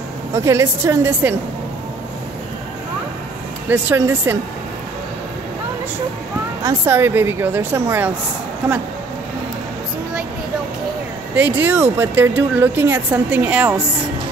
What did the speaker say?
Okay, let's turn this in. Huh? Let's turn this in. I'm sorry, baby girl. They're somewhere else. Come on. Seems like they don't care. They do, but they're looking at something else.